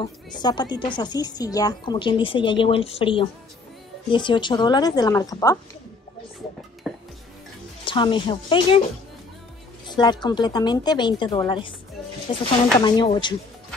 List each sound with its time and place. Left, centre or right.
0.0 s speech: centre
6.8 s music: centre
7.8 s speech: centre
9.9 s speech: centre